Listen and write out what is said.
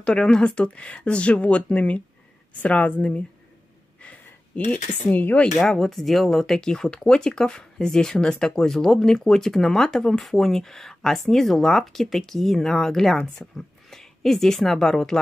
Которая у нас тут с животными, с разными. И с нее я вот сделала вот таких вот котиков. Здесь у нас такой злобный котик на матовом фоне, а снизу лапки такие на глянцевом. И здесь наоборот.